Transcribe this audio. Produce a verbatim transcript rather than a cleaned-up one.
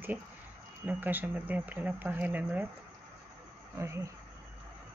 इथे नकाशामध्ये आपल्याला पाहायला मिळत आहे.